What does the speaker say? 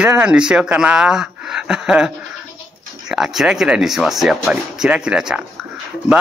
ララにしようかな。あ、キラキラにします、やっぱり。キラキラちゃん。